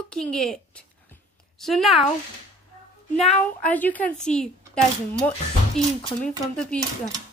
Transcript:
Cooking it. So now as you can see, there's much steam coming from the pizza.